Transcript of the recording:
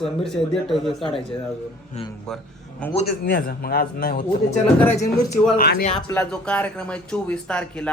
मिरच्या देठ हे काढायचे अजून. बर, मग उद्याच न्यायचा, मग आज नाही होत. उद्याच्याला करायचे मिरची वाळ. आणि आपला जो कार्यक्रम आहे 24 तारखेला.